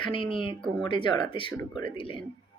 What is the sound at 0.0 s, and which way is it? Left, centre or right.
Speech, centre.